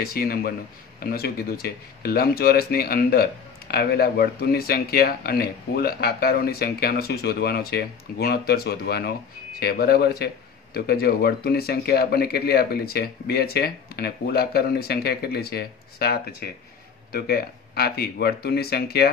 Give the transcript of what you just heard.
C નંબરનું તમને શું કીધું છે? લંબચોરસની અંદર આવેલા વર્તુળની સંખ્યા અને કુલ આકારોની સંખ્યાનો શું શોધવાનો છે? ગુણોત્તર શોધવાનો છે, બરાબર છે. તો કે જો વર્તુળની સંખ્યા આપણને કેટલી આપેલી છે? 2 છે. અને કુલ આકારોની સંખ્યા કેટલી છે? 7 છે. તો કે આથી વર્તુળની સંખ્યા